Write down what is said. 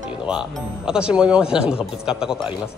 っていうのは、私も今まで何度かぶつかったことあります。